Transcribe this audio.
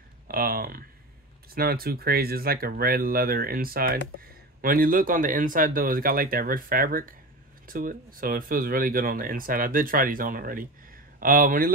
It's not too crazy. It's like a red leather inside. When you look on the inside though, it's got like that red fabric to it, so it feels really good on the inside. I did try these on already. When you